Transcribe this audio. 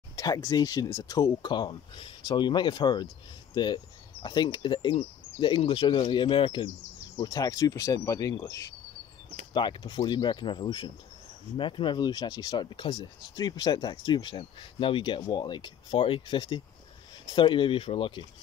Taxation is a total con. So you might have heard that I think the English or the American were taxed 3% by the English back before the American Revolution. The American Revolution actually started because of this. 3% tax, 3%. Now we get what, like 40, 50? 30 maybe if we're lucky.